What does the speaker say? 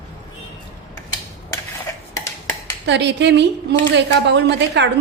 तर इथे मी मूग एका बाउलमध्ये काढून